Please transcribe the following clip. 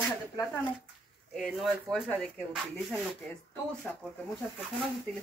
Hojas de plátano, no es fuerza de que utilicen lo que es tusa, porque muchas personas utilizan.